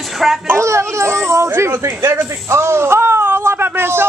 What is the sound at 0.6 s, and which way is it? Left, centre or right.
Speech, right.